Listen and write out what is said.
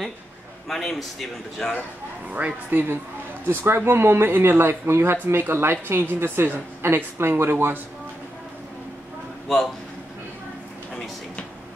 My name is Stephen Bajada. All right, Stephen. Describe one moment in your life when you had to make a life-changing decision and explain what it was. Well, let me see.